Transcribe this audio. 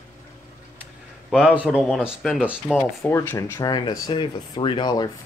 But I also don't want to spend a small fortune trying to save a $3